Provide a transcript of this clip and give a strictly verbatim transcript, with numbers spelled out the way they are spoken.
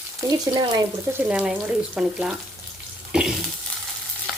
நீங்கள் சின்ன வெங்காயம் பிடிச்சா சின்ன வெங்காயம் கூட யூஸ் பண்ணிக்கலாம்.